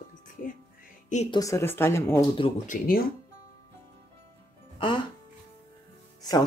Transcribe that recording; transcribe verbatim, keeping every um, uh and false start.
I to sada stavljam u ovu drugu činiju. A sa